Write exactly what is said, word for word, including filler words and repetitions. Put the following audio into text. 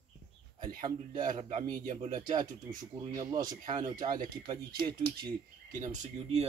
Alhamdulillah rabbil alamin. Jambo la tatu, tumshukuruni Allah subhanahu wa ta'ala, kipaji chetu hichi kinamsujudia.